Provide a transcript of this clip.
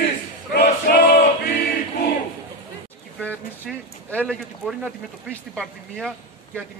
Προσωπικού. Η κυβέρνηση έλεγε ότι μπορεί να αντιμετωπίσει την πανδημία και.